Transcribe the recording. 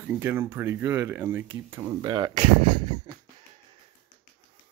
You can get them pretty good, and they keep coming back.